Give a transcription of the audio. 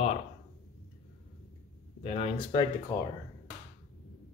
Bottom. Then I inspect the car.